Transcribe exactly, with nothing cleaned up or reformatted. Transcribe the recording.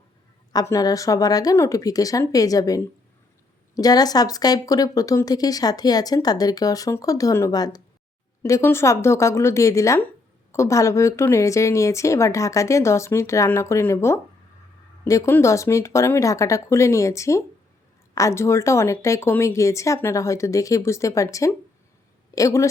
আপনারা সবার আগে নোটিফিকেশান পেয়ে যাবেন। যারা সাবস্ক্রাইব করে প্রথম থেকেই সাথে আছেন তাদেরকে অসংখ্য ধন্যবাদ। দেখুন, সব ধোকাগুলো দিয়ে দিলাম, খুব ভালোভাবে একটু নেড়েচেড়ে নিয়েছি। এবার ঢাকা দিয়ে দশ মিনিট রান্না করে নেব। দেখুন, দশ মিনিট পর আমি ঢাকাটা খুলে নিয়েছি আর ঝোলটা অনেকটাই কমে গিয়েছে, আপনারা হয়তো দেখেই বুঝতে পারছেন। এগুলো।